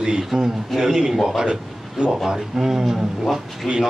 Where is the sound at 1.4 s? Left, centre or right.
Right.